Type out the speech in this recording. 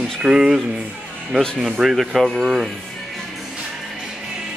Screws and missing the breather cover and.